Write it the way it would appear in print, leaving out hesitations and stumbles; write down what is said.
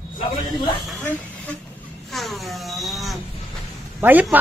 बुला, बुला, जल्दी बुला। भाई, ये।